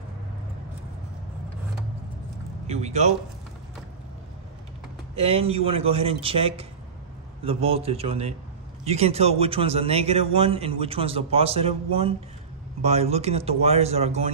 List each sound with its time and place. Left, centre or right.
2.6 s speech: centre
5.1 s speech: centre